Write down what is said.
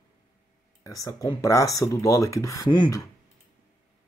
Essa compraça do dólar aqui do fundo.